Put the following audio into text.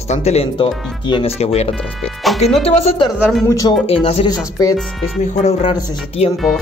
Bastante lento y tienes que voy a otras pets. Aunque no te vas a tardar mucho en hacer esas pets, es mejor ahorrarse ese tiempo.